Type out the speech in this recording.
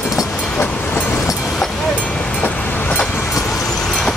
(no speech)